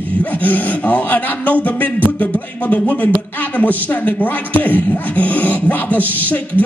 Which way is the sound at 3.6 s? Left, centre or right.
Left.